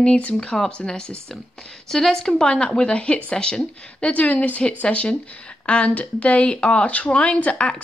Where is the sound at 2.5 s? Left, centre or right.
Left.